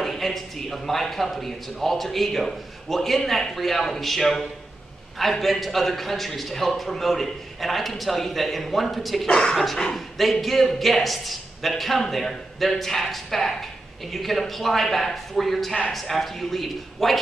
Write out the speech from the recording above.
Entity of my company. It's an alter ego. Well, in that reality show, I've been to other countries to help promote it. And I can tell you that in one particular country, they give guests that come there their tax back. And you can apply back for your tax after you leave. Why